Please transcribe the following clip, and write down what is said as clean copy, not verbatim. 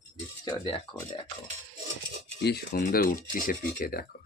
দেখছো, দেখো দেখো কি সুন্দর উঠতিছে পিঠে, দেখো।